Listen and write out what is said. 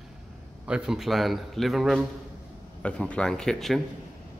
Open plan living room, open plan kitchen.